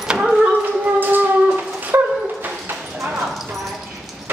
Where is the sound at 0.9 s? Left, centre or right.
Right.